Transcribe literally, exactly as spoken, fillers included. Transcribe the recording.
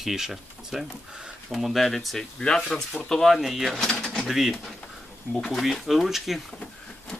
Тихіше. Це по моделі цей. Для транспортування є дві бокові ручки.